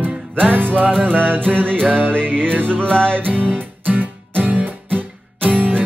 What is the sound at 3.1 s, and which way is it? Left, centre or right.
Music, right.